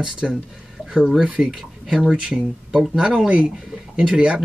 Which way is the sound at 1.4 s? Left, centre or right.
Right.